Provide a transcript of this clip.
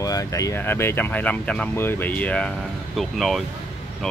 Chạy AB 125 150 bị tuột nồi.